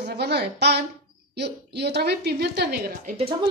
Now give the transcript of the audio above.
Rebanada de pan y otra vez pimienta negra. Empezamos.